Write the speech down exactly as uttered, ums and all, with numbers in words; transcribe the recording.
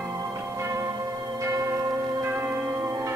(no speech)